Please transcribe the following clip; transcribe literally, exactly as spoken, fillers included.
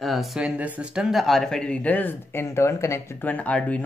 Uh, so in this system, the R F I D reader is in turn connected to an Arduino.